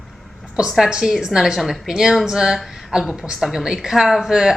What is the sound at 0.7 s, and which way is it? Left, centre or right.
A woman's voice, centre.